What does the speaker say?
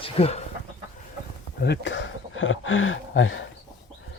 지금 넓다. 아이.